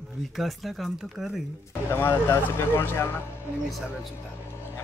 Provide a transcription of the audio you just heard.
વિકાસના કામ તો કરે. તમારા ધારાસભ્ય કોણ છે હાલના? નિમિષાબેન સુતાર.